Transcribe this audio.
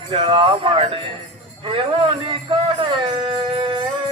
निळा म्हणे घेऊन कडे.